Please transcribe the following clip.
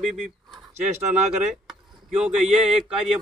भी चेष्टा ना करें, क्योंकि ये एक कार्य।